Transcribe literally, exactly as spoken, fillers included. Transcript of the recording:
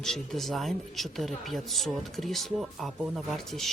Інший дизайн, чотири тисячі п'ятсот крісло, а повна вартість.